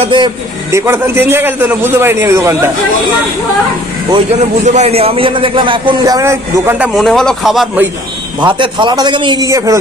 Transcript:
Decoration change হয়ে গেছে তো, বুঝতে পারিনি আমি দোকানটা, ওই জন্য বুঝতে পারিনি। আমি যেন দেখলাম এখন যাবে না দোকানটা, মনে হলো খাবার ওই ভাতের থালাটা দেখে আমি এগিয়ে গিয়ে ফেরত।